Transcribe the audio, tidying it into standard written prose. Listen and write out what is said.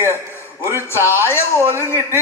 ഒരു ചായ പോലും കിട്ടി.